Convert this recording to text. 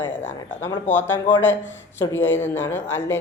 പോയതാണ് കേട്ടോ. നമ്മൾ പോത്തൻകോട് സ്റ്റുഡിയോയിൽ നിന്നാണ്. അല്ല.